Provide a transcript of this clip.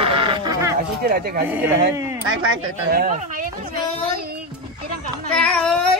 Khải xuống chứ đây, cho Khải xuống chứ đây. Khoan khoan từ từ. Chị đang cầm này. Ơi.